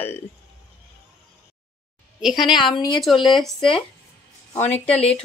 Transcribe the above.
এখানে আম নিয়ে চলে এসছে, অনেকটা লেট।